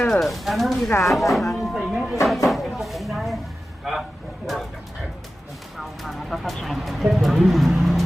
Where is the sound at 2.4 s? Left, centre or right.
Centre.